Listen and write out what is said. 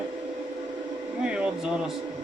Ну і от зараз.